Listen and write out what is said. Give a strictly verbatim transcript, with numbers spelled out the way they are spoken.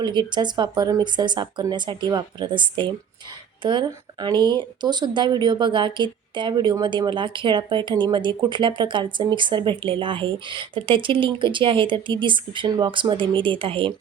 कोलगेटचाच वापर मिक्सर साफ करण्यासाठी वापरत असते. तर आणि तोसुद्धा व्हिडिओ बघा की त्या व्हिडिओमध्ये मला खेळा पैठणीमध्ये कुठल्या प्रकारचं मिक्सर भेटलेलं आहे, तर त्याची लिंक जी आहे तर ती डिस्क्रिप्शन बॉक्समध्ये मी देत आहे.